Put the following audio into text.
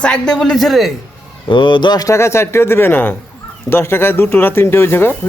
চারটে বলেছে রে। ও 10 টাকায় চারটেও দিবে না, 10 টাকায় দুটো না তিনটে বলছে গো।